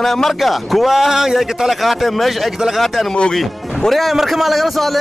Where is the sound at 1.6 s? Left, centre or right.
Centre.